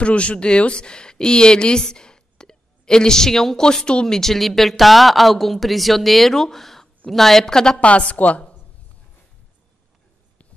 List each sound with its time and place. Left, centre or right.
0.0 s a woman's voice: left
7.8 s a woman's voice: left